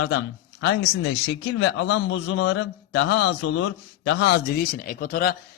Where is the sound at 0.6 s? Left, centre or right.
Left.